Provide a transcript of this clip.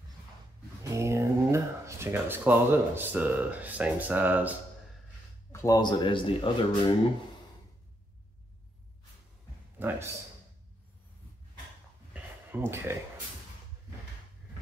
And let's check out this closet. It's the same size closet as the other room. Nice. Okay.